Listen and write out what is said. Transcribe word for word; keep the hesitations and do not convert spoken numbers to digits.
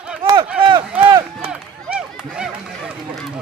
നേർക്കുനേർ ഏറ്റുമുട്ടുമ്പോൾ.